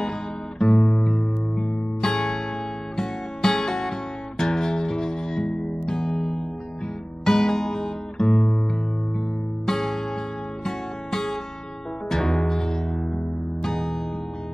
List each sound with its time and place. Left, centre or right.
0.6 s guitar: centre
1.6 s music: centre
9.7 s music: centre